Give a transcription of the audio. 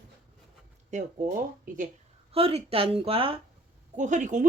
되었고, 이제 허리단과 허리 고무.